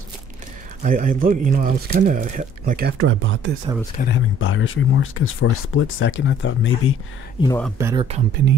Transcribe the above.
I look, you know, I was kind of like, after I bought this, I was kind of having buyer's remorse because for a split second I thought maybe, you know, a better company.